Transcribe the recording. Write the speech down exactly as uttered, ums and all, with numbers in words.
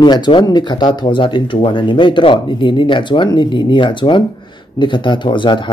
Ni chuan ni khata tho zat into one ani mai tro. Ni hnih ni nia chuan ni hnih ni ah chuan ni khata tho zat.